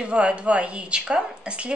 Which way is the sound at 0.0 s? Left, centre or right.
Right.